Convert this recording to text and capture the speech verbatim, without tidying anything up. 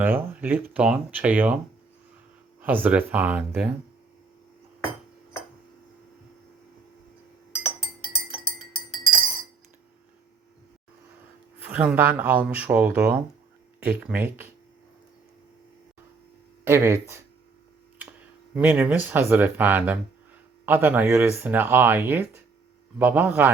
Lipton çayım hazır efendim. Fırından almış olduğum ekmek. Evet. Menümüz hazır efendim. Adana yöresine ait baba.